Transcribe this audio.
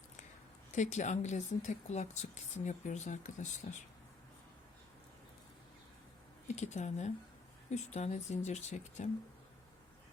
Tekli anglezin tek kulak çıktısını yapıyoruz arkadaşlar. 2 tane, 3 tane zincir çektim.